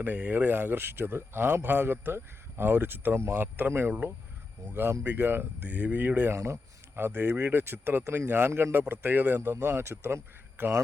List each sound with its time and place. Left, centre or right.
0.0 s speech: right
6.3 s speech: right
9.4 s speech: right